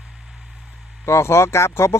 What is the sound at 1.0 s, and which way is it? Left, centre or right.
Speech, left.